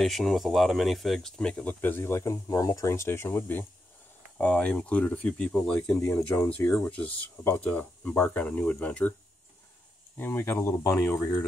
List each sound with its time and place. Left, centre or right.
0.0 s speech: centre
1.4 s speech: centre
4.4 s speech: centre
5.9 s speech: left
6.5 s speech: left
10.1 s speech: left